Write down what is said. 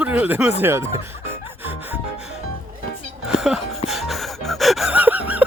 소리를 내면서 해야 돼.